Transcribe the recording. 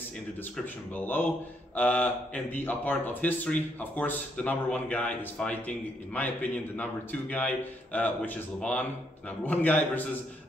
In the description below and be a part of history. Of course, the number one guy is fighting, in my opinion, the number two guy, which is Levan, the number one guy versus